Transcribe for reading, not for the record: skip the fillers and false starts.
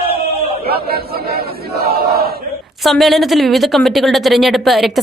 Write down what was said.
സമ്മേളനത്തിൽ വിവിധ കമ്മിറ്റികളുടെ തെരഞ്ഞെടുപ്പ്,